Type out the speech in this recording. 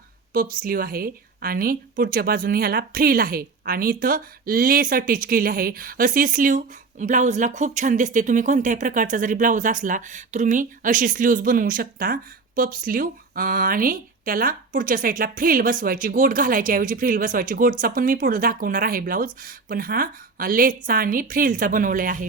Puff slew आहे आणि पुढच्या बाजूने ह्याला फ्रील आहे आणि इथं लेस अटॅच केली आहे. अशी स्लीव ब्लाऊजला खूप छान दिसते. तुम्ही कोणत्याही प्रकारचा जरी ब्लाऊज असला तर तुम्ही अशी स्लीव्ज बनवू शकता. पफ स्लीव आणि त्याला पुढच्या साईडला फ्रील बसवायची, गोट घालायची ऐवजी फ्रील बसवायची. गोटचा पण मी पुढं दाखवणार आहे ब्लाऊज, पण हा लेसचा आणि फ्रीलचा बनवला आहे.